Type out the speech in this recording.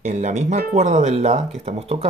En la misma cuerda del La que estamos tocando.